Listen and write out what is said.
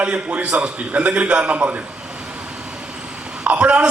Police arrest ചെയ്യും, എന്തെങ്കിലും കാരണം പറഞ്ഞു. അപ്പോഴാണ്.